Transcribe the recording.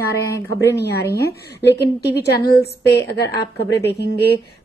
आ रहे हैं, खबरें नहीं आ रही हैं, लेकिन टीवी चैनल्स पे अगर आप खबरें देखेंगे।